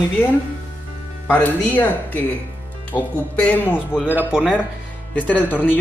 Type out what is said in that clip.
Muy bien, para el día que ocupemos volver a poner, este era el tornillo.